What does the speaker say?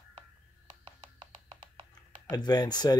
Advanced settings.